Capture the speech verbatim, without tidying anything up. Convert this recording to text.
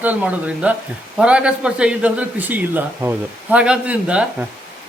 ಮಾಡೋದ್ರಿಂದ ಪರಾಗಸ್ಪರ್ಶ ಇಲ್ಲದೆ ಹೋದ್ರೆ ಕೃಷಿ ಇಲ್ಲ. ಹೌದು. ಹಾಗಾದ್ರಿಂದ.